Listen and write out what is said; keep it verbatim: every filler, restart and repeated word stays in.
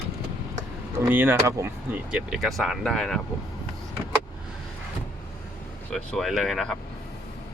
ตรงนี้นะครับผมนี่เก็บเอกสารได้นะครับผม สวยๆเลยนะครับ